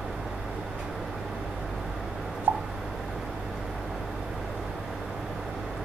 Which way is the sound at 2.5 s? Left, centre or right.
Right.